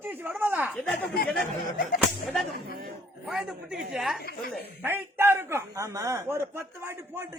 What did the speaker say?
வடமலா. குழந்தை புட்டிக்கிச்சு. சொல்லு. டைட்டா இருக்கும். ஆமா. ஒரு 10 வாட்டி போட்டு.